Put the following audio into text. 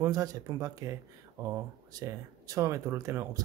본사 제품밖에 이제 처음에 들어올 때는 없.